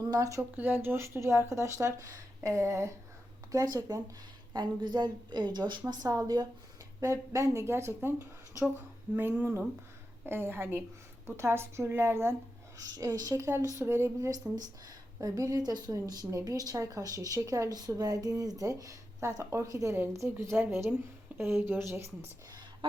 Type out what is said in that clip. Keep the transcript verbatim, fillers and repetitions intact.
Bunlar çok güzel coşturuyor arkadaşlar. Ee, gerçekten yani güzel e, coşma sağlıyor. Ve ben de gerçekten çok memnunum. Ee, hani bu tarz kürlerden e, şekerli su verebilirsiniz. bir litre suyun içinde bir çay kaşığı şekerli su verdiğinizde zaten orkidelerinize güzel verim e, göreceksiniz.